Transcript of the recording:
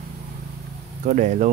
Có đề luôn.